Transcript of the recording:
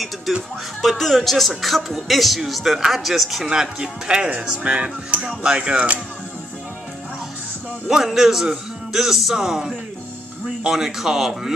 To do, but there are just a couple issues that I just cannot get past, man. Like, one, there's a song on it called.